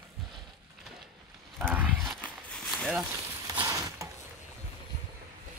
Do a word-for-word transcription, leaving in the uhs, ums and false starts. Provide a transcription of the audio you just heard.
À, để đó.